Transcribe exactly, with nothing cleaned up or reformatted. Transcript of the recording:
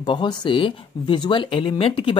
बहुत से visual element की।